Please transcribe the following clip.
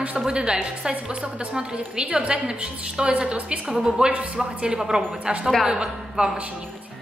Что будет дальше. Кстати, после того, как досмотрите это видео, обязательно напишите, что из этого списка вы бы больше всего хотели попробовать, а что бы вот вам вообще не хотели.